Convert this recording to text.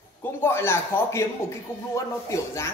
Cũng gọi là khó kiếm một cái khúc lũa nó tiểu dáng.